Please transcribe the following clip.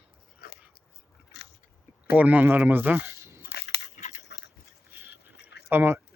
Ormanlarımızda. Ama